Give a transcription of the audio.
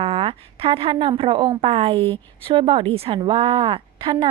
ถ้าท่านนำพระองค์ไป ช่วยบอกดิฉันว่าท่านนำ